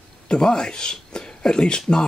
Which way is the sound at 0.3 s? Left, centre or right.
Centre.